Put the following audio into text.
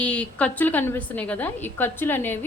ఈ ఖర్చులు కనిపిస్తున్నాయి కదా, ఈ ఖర్చులు అనేవి.